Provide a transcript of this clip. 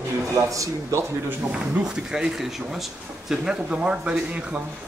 Om jullie te laten zien dat hier dus nog genoeg te krijgen is, jongens. Het zit net op de markt bij de ingang.